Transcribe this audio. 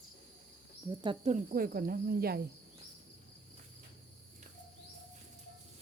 เดี๋ยวตัดต้นกล้วยก่อนนะ มันใหญ่